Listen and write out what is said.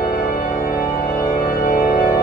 (no speech)